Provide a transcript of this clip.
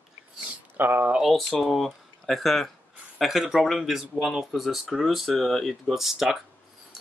Also, I had a problem with one of the screws. It got stuck.